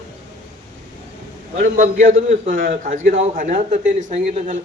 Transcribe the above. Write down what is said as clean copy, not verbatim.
Madam, मग गेलो तुम्ही खाजगी दवाखान्यात, तर त्यांनी सांगितलं त्याला.